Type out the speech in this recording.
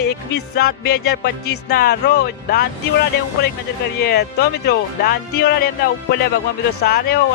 21/7/2025 ના રોજ દાંતીવાડા ડેમ ઉપર એક નજર કરીએ તો મિત્રો, દાંતીવાડા ડેમના ઉપરલા ભાગમાં મિત્રો સારો એવો.